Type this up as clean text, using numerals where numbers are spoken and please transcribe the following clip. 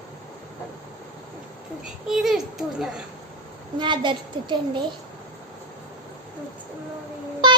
ഇതെടുത്തു ഞാൻ. ഞാൻ അതെടുത്തിട്ടുണ്ട്.